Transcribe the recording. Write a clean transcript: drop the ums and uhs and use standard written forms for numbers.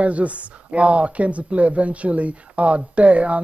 Just came to play eventually there. And